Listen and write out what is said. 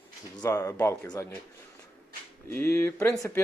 За балки задньої. І, в принципі,